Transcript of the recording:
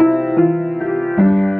(no speech)